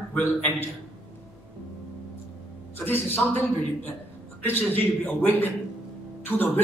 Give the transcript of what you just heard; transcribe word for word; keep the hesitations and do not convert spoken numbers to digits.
Will enter. So this is something we, that Christians need to be awakened to the will.